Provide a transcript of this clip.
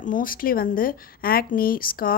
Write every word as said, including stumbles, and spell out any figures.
Mostly வந்து ஆக்னி, scar.